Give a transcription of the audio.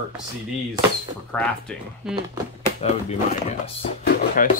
CDs for crafting. That would be my guess. Okay,